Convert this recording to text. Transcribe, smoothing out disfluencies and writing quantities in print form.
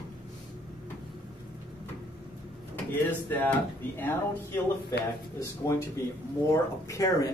Is that the anode heel effect is going to be more apparent.